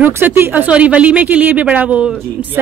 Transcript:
रुखसती sorry वलीमे के लिए भी बड़ा वो।